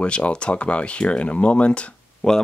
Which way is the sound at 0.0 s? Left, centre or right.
Left.